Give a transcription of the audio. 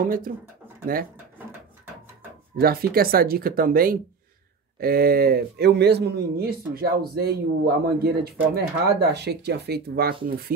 Né? Já fica essa dica também. Eu mesmo no início já usei a mangueira de forma errada, achei que tinha feito vácuo, não fiz.